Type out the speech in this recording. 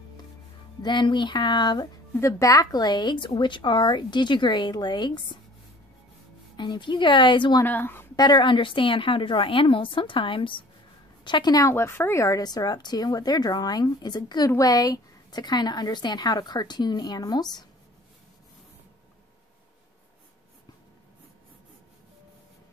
Then we have the back legs, which are digigrade legs. And if you guys want to better understand how to draw animals, sometimes checking out what furry artists are up to and what they're drawing is a good way to kind of understand how to cartoon animals.